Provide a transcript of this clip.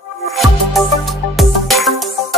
(no speech)